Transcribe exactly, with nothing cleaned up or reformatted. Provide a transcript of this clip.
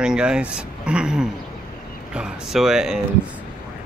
Morning, guys. So it is.